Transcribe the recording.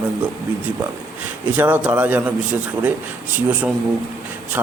আনন্দ বৃদ্ধি পাবে। এছাড়াও তারা যেন বিশেষ করে শিবশম্ভু।